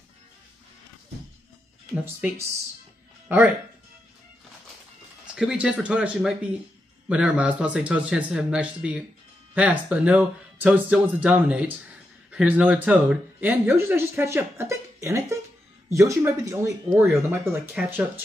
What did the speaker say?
Enough space. All right. This could be a chance for Toad actually might be... But never mind, I was about to say Toad's chance to have managed to be passed, but no, Toad still wants to dominate. Here's another Toad. And Yoshi's actually catch up. I think Yoshi might be the only Oreo that might be able to catch up.